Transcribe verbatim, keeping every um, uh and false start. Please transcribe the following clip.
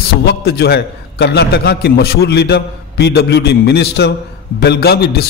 इस वक्त जो है कर्नाटका के मशहूर leader, P W D minister, Belagavi.